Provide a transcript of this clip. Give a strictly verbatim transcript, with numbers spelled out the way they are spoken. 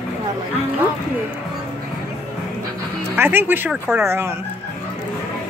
I love you. I think we should record our own.